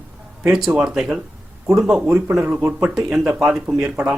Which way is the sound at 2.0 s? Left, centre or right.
Right.